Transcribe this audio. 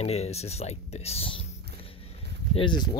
Is like this. There's this